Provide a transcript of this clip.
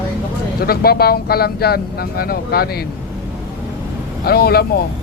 So nagbabaon ka lang dyan ng ano, kanin. Ano ulam mo?